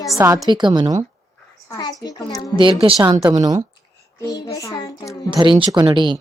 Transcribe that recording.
సాత్వికమును, దీర్ఘశాంతమును ధరించుకొనుడి.